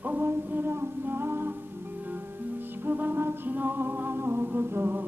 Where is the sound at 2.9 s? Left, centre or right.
Right.